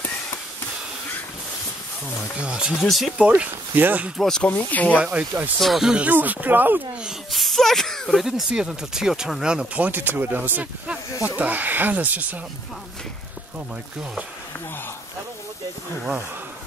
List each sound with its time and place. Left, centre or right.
2.4 s speech: centre
2.8 s speech: centre
3.2 s speech: centre
4.2 s speech: centre
4.5 s speech: left
5.6 s speech: centre
6.0 s speech: right
7.2 s speech: centre
9.8 s speech: right